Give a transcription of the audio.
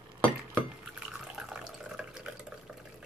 (no speech)